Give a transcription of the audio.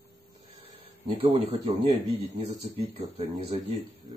Никого не хотел ни обидеть, ни зацепить как-то, ни задеть.